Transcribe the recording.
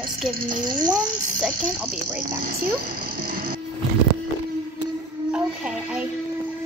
Just give me 1 second. I'll be right back to you. Okay, I